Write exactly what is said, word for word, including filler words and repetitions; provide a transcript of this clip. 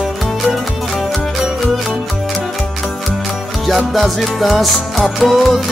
Για τα ζητάς από